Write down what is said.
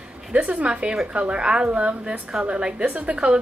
This is my favorite color. I love this color. Like, this is the color